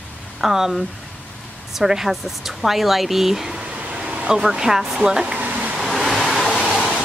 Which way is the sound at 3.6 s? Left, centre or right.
Right.